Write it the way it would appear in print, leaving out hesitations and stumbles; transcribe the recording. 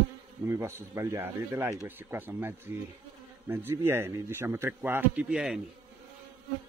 Non mi posso sbagliare. I telai questi qua sono mezzi pieni, diciamo tre quarti pieni.